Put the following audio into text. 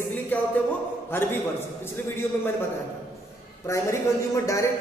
Basically क्या होते हैं वो हर्बीवर्स, पिछले वीडियो में मैंने बताया था। Primary consumer direct.